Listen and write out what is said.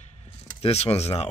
This one's not